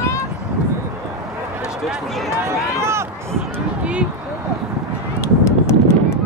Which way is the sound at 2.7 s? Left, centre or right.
Right.